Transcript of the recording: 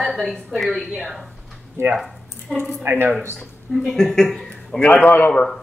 But he's clearly, you know. Yeah, I noticed. I brought over.